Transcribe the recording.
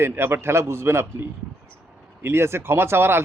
এবার ঠেলা বুঝবেন আপনি। ইলিয়াসে ক্ষমা চাওয়ার।